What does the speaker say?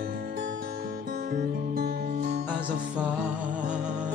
Azafady.